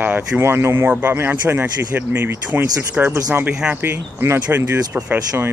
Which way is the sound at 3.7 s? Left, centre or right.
Right.